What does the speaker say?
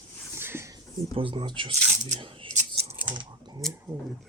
І позначу собі, що це нова книга від.